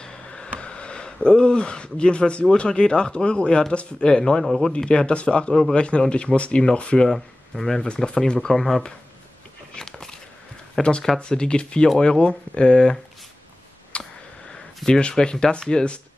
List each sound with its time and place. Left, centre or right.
0.0 s a sound: centre
2.5 s a man's voice: centre
7.1 s speech: centre
7.8 s speech: centre
9.8 s biting: centre
10.8 s a man's voice: centre
13.9 s a sound: left
15.0 s a man's voice: centre